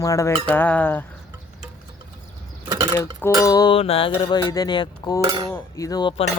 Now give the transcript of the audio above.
ಮಾಡಬೇಕಾ? ಎಕ್ಕೋ ನಾಗರಬಾವಿ ಇದೇನೆ ಎಕ್ಕೋ ಇದು ಓಪನ್.